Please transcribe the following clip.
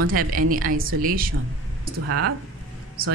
Don't have any isolation to have. So